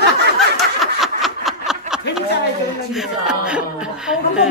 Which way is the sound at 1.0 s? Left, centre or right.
Centre.